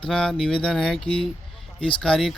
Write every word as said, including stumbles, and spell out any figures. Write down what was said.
प्रार्थना निवेदन है कि इस कार्य।